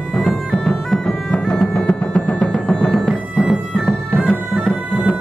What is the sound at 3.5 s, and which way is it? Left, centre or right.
Bagpipes, centre.